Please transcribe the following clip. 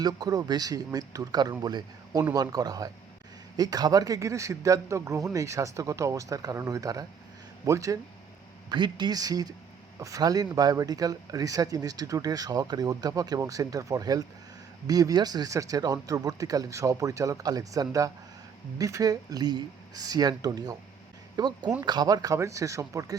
লক্ষেরও বেশি মৃত্যুর কারণ বলে অনুমান করা হয়। এই খাবারকে ঘিরে সিদ্ধান্ত গ্রহণ এই স্বাস্থ্যগত অবস্থার কারণ হয়ে দাঁড়ায়, বলছেন ভিটিসির ফ্রালিন বায়োমেডিক্যাল রিসার্চ ইনস্টিটিউটের সহকারী অধ্যাপক এবং centre for health behaviours রিসার্চের অন্তর্বর্তীকালীন সহপরিচালক আলেকজান্ডার ডিফেলিসিয়ান্টোনিও। এবং কোন খাবার খাবেন সে সম্পর্কে।